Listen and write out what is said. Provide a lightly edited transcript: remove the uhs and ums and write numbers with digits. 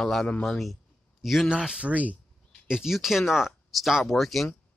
A lot of money. You're not free. If you cannot stop working